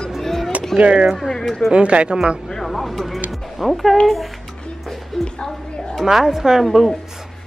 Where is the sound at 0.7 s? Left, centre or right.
Right.